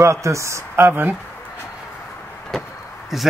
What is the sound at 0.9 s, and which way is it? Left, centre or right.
Speech, right.